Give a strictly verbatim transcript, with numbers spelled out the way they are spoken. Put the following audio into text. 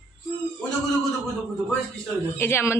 এই যে আমাদের।